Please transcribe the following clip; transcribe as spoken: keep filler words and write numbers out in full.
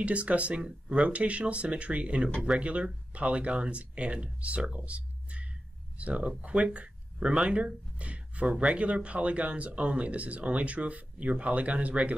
Discussing rotational symmetry in regular polygons and circles. So a quick reminder, for regular polygons only, this is only true if your polygon is regular.